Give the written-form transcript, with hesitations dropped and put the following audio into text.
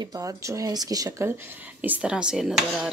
बाद जो है इसकी शक्ल इस तरह से नज़र आ।